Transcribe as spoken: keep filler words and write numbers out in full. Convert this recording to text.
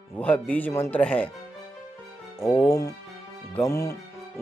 वह बीज मंत्र है ओम गम।